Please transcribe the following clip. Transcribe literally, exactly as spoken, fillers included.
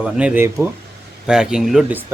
అవన్నీ రేపు ప్యాకింగ్లు డిస్పాచ్.